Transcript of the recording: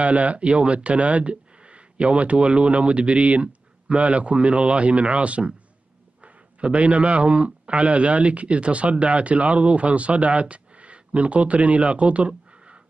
تعالى: يوم التناد يوم تولون مدبرين ما لكم من الله من عاصم. فبينما هم على ذلك إذ تصدعت الأرض فانصدعت من قطر إلى قطر.